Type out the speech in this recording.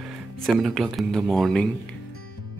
7 o'clock in the morning.